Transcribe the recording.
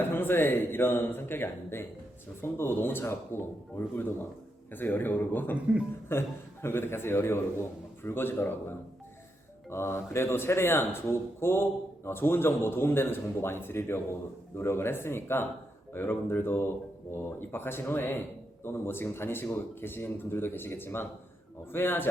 평소에 이런 성격이 아닌데 지금 손도 너무 차갑고 얼굴도 막 계속 열이 오르고 얼굴도 계속 열이 오르고 막 붉어지더라고요. 그래도 최대한 좋고 좋은 정보, 도움되는 정보 많이 드리려고 노력을 했으니까 여러분들도 뭐 입학하신 후에 또는 뭐 지금 다니시고 계신 분들도 계시겠지만 후회하지